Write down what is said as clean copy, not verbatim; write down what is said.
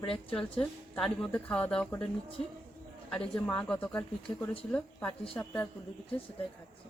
Break চলছে, তারই মধ্যে খাওয়া দাওয়া করে নিচ্ছি। আর এই যে মা গতকাল পিঠে করেছিল, পাটি সাপটা আর পুলি পিঠে, সেটাই খাচ্ছি।